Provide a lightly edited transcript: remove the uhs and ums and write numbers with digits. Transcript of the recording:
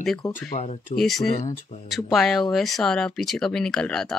देखो ये इसने छुपाया हुआ है सारा, पीछे का भी निकल रहा था।